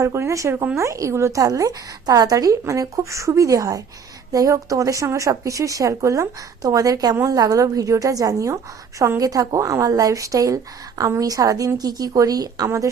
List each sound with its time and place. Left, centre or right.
0.0 s a woman's voice: right
9.0 s a woman's voice: right
12.6 s a woman's voice: right